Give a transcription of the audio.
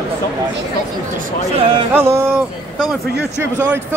Hello. Filming for YouTube, is alright?